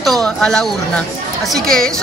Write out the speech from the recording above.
A la urna. Así que eso.